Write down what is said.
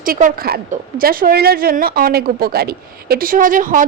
পুষ্টিকর খাদ্য যা শরীরের জন্য অনেক উপকারী। এটি সহজে।